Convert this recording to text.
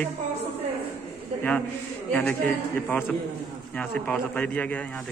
यहाँ देखिए ये पावर यहाँ से पावर सप्लाई दिया गया है। यहाँ।